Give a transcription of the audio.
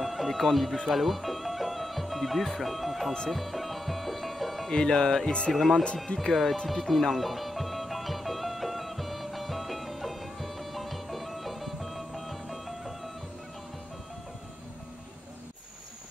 Les cornes du buffalo, du buffle en français. Et c'est vraiment typique Minang, quoi.